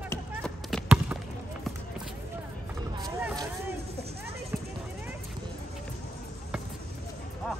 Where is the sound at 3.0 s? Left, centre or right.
Centre.